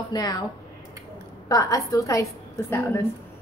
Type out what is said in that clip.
Now, but I still taste the sourness.